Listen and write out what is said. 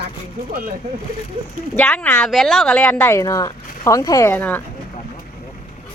ทุกคนเลย ยางหนาเว้นเล่ากับแลนได้เนาะของแท้เนาะ